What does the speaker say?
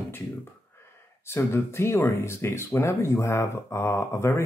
Tube. So the theory is this: whenever you have a very